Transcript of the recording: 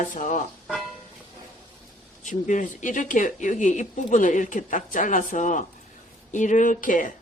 준비를 해서 이렇게 여기 윗부분을 이렇게 딱 잘라서 이렇게.